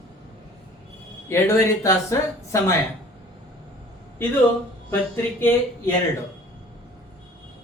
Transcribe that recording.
2.5 ತಾಸು ಸಮಯ. ಇದು ಪತ್ರಿಕೆ 2.